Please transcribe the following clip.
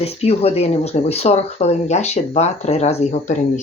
Десь півгодини, можливо, й 40 хвилин, я ще 2-3 рази його перемісю.